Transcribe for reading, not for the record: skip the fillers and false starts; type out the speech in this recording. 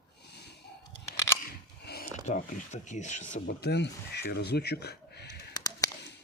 Так, ось такий ще сабатен. Ще разочок.